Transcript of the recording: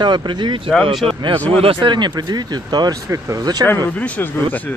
Предъявите. Я вам еще Нет, вы удостоверение предъявите, товарищ инспектор. Зачем вы? Камеру убери сейчас, говорю.